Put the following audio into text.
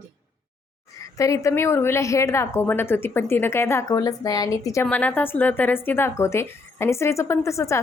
तर इथं मी उर्वीला हेड दाखव म्हणत होती, पण तिनं काय दाखवलंच नाही आणि तिच्या मनात असलं तरच ती दाखवते आणि श्रीचं पण तसंच.